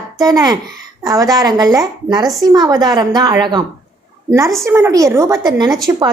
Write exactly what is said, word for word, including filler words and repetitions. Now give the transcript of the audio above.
அத்தனை அவதாரங்களில் நரசிம்ம அவதாரம் தான் அழகாம். நரசிம்மனுடைய ரூபத்தை நினச்சி.